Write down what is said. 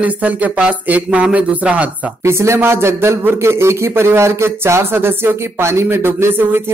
स्थल के पास एक माह में दूसरा हादसा। पिछले माह जगदलपुर के एक ही परिवार के 4 सदस्यों की पानी में डूबने से हुई थी।